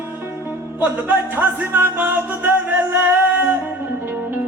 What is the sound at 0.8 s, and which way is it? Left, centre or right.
Music, right.